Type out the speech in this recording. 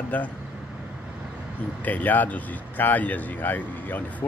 Em telhados e calhas e onde for.